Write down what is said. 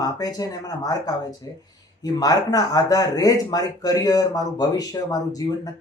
આપે છે અને એમના માર્ક આવે છે. એ માર્કના આધારે જ મારી કરિયર, મારું ભવિષ્ય, મારું જીવન.